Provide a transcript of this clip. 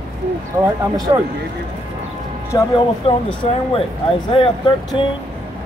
All right, I'm going to show you. Shall be overthrown the same way. Isaiah 13.